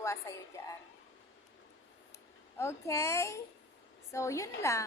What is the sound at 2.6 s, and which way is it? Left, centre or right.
A woman's voice, centre.